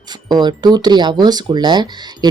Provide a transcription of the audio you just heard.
2-3 ஹவர்ஸ்க்குள்ளே.